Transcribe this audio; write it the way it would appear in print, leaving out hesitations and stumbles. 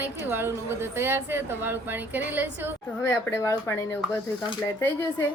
નાખી, વાળુનું બધું તૈયાર છે, તો વાળું પાણી કરી લઈશું. તો હવે આપણે વાળું પાણીને એવું બધું કમ્પ્લીટ થઈ ગયું છે.